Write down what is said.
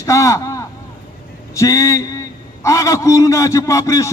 شته چې هغه کورونه چې په اپریشن.